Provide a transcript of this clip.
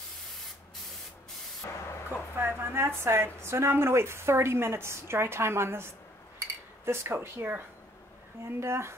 Coat 5 on that side. So now I'm going to wait 30 minutes dry time on this coat here. And